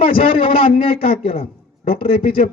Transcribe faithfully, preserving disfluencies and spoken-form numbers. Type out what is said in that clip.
माझ्यावर एवढा अन्याय का केला? Doctor APJ.